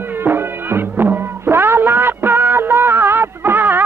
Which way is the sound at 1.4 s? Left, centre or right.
Right.